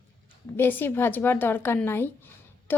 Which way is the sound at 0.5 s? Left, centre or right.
Left.